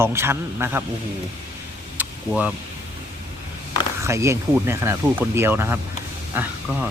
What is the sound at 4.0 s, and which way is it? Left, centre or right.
Speech, centre.